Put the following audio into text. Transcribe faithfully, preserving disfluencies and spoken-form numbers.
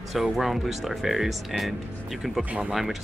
So we're on Blue Star Ferries, and you can book them online, which is